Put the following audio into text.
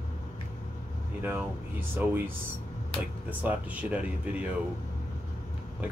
You know, he's always like the slap the shit out of you video. Like